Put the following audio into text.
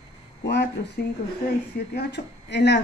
4, 5, 6, 7, 8. En la